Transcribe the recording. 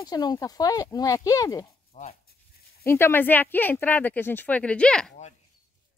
A gente nunca foi? Não é aqui, Ed? Vai. Então, mas é aqui a entrada que a gente foi aquele dia? Pode.